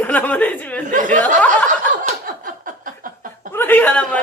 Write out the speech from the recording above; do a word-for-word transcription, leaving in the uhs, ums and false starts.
하나만 해주면 돼요. 후라이 하나만.